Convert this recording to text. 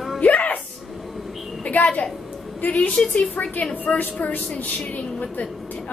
Yes! I got it. Dude, you should see freaking first person shooting with the.